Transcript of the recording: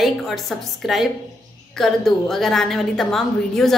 Like और subscribe कर दो अगर आने वाली तमाम वीडियोज़।